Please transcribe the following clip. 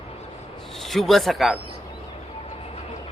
शुभ सकाळ.